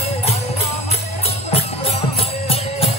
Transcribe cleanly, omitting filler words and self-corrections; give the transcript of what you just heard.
Hare Ram Hare Ram Ram Ram Hare Hare.